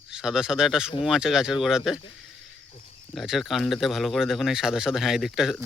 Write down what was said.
সাদা সাদা একটা শুঁ আছে গাছের গোড়াতে, গাছের কাণ্ডেতে ভালো করে দেখুন এই সাদা সাদা, হ্যাঁ এই দিকটা।